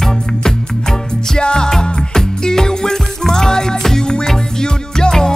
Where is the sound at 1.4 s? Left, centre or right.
Left.